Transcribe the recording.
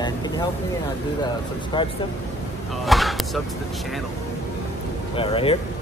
And can you help me do the subscribe stuff? Sub to the channel. Yeah, right here?